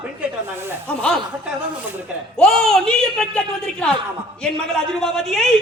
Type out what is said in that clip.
பெண் கேட்டு வந்தாங்கல்ல? ஆமா. அதற்காக தான் நான் வந்திருக்கிறேன். ஓ, நீயும் பெண் கேட்டு வந்திருக்கிறாய். ஆமா. என் மகள் அதிரூபாவதியை.